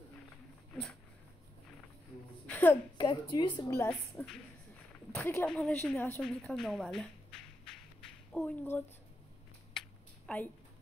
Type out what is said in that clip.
Cactus, glace. Très clairement la génération Minecraft normale. Oh, une grotte. Aïe.